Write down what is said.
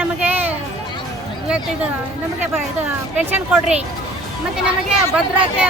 ನಮಗೆ ಇವತ್ತು ಇದು ನಮಗೆ ಇದು ಪೆನ್ಷನ್ ಕೊಡ್ರಿ ಮತ್ತು ನಮಗೆ ಭದ್ರತೆ.